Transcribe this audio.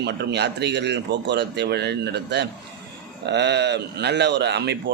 மற்றும் யாத்ரீகர்களின் போக்குவரத்தை வழிநடத்த நல்ல ஒரு அமைப்பு.